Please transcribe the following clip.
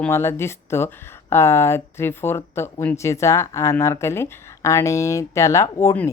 तुम्हाला दिसतं 3/4 उंचीचा अनारकली आणि त्याला ओढणी.